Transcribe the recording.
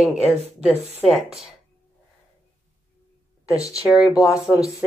Is this scent, this cherry blossom scent.